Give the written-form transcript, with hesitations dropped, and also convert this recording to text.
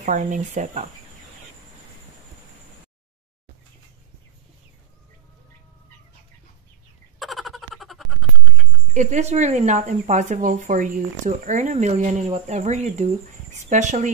Farming setup. It is really not impossible for you to earn a million in whatever you do, especially